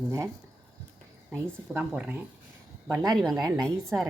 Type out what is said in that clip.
Nice உப்பு தான் போடுறேன். பல்லாரி வெங்காயம் நைஸாக.